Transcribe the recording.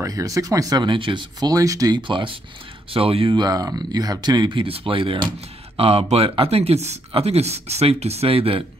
Right here, 6.7 inches, full HD plus. So you have 1080p display there. But I think it's safe to say that.